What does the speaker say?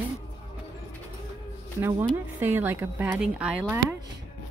And I want to say like a batting eyelash.